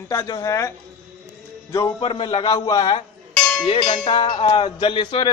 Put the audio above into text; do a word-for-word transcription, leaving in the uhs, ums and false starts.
घंटा जो है जो ऊपर में लगा हुआ है, ये घंटा जलेश्वर।